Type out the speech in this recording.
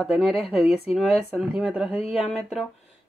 A tener es de 19 centímetros de diámetro.